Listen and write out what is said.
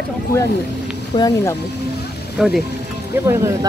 저 고양이 나무. 어디? 이거.